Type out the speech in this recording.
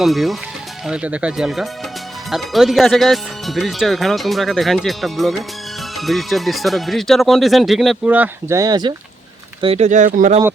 View আমাদেরকে দেখাচ্ছি হালকা। আর ওইদিকে আছে গাইস ব্রিজটা, ওইখানেও তোমরাকে দেখাচ্ছি একটা ব্লগে ব্রিজটার দৃশ্যটা। ব্রিজটার কন্ডিশন ঠিক নেই, পুরা যাই আছে। তো এটা যাই হোক মেরামত।